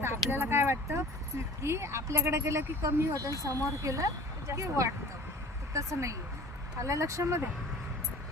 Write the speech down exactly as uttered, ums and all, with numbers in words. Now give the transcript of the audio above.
आपल्याला काय वाटतं की आपल्याकडे गेलं की कमी होतं आणि समोर केलं की वाढतं, तर तसं नाही आहे. आलं लक्षामध्ये?